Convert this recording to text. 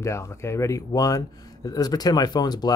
down. Okay, ready? One. Let's pretend my phone's black.